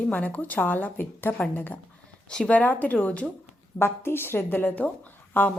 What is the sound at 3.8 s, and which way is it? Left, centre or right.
A woman's voice, left.